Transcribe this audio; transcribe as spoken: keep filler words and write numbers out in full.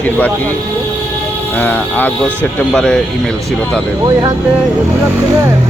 বেশিরভাগই আগস্ট সেপ্টেম্বরে ইমেল ছিল তাদের। ওই হাতে।